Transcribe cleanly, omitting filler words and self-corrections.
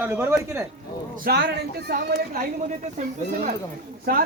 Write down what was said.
बरोबर की नाही? सहा राण्यांचे सहा महल एक लाईन मध्ये ते same to same आहे. सहा.